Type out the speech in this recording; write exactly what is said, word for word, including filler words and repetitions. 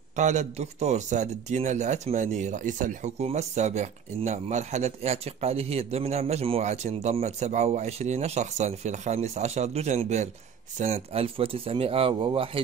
قال الدكتور سعد الدين العثماني رئيس الحكومة السابق إن مرحلة اعتقاله ضمن مجموعة ضمت سبعة وعشرين شخصا في الخامس عشر دجنبر سنة ألف وتسعمائة وواحد.